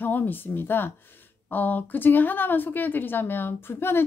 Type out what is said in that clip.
경험이 있습니다. 그 중에 하나만 소개해드리자면 불편해.